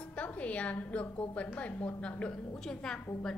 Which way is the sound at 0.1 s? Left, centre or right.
Left.